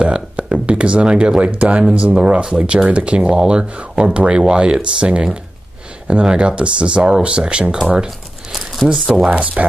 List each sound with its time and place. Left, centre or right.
0.0 s speech: right
3.2 s speech: centre
8.9 s speech: centre
9.3 s speech: right